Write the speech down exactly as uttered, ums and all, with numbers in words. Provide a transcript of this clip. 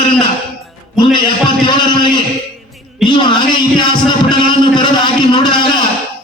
ಮುಂದೆ ಎಪ್ಪತ್ತೇಳರವರೆಗೆ ನೀವು ಹಾಗೆ ಇತಿಹಾಸದ ಪುಟಗಳನ್ನು ತೆರೆದು ಹಾಕಿ ನೋಡಿದಾಗ.